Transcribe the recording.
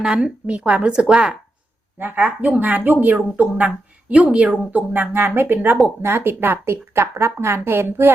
นั้นมีความรู้สึกว่า นะคะ ยุ่งงานยุ่งยีรุงตุงนางยุ่งยีรุงตุงนางงานไม่เป็นระบบนะ ติดดาบติดกับรับงานแทนเพื่อน